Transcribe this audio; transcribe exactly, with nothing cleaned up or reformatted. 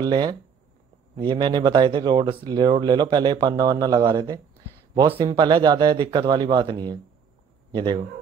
हैं। ये मैंने बताए थे, रोड रोड ले लो, पहले पन्ना वन्ना लगा रहे थे। बहुत सिंपल है, ज़्यादा दिक्कत वाली बात नहीं है। ये देखो।